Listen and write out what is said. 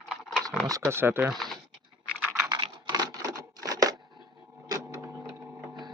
Саме з касетою.